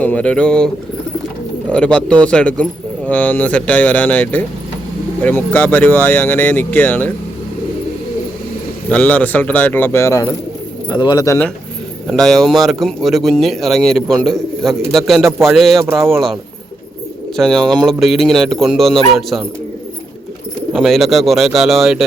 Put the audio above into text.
ഒരു 10 ദിവസം എടുക്കും ഒന്ന് സെറ്റായി വരാനായിട്ട്. ഒരു മുക്കാ പരുവായി അങ്ങനെ നിൽക്കുകയാണ്. നല്ല റിസൾട്ടഡ് ആയിട്ടുള്ള പെയറാണ്. അതുപോലെ തന്നെ രണ്ടാ യവന്മാർക്കും ഒരു കുഞ്ഞ് ഇറങ്ങിയിരിപ്പുണ്ട്. ഇതൊക്കെ എന്റെ പഴയ പ്രാവുകളാണ്. പക്ഷേ നമ്മൾ ബ്രീഡിങ്ങിനായിട്ട് കൊണ്ടുവന്ന ബേഡ്സാണ്. ആ മെയിലൊക്കെ കുറേ കാലമായിട്ട്.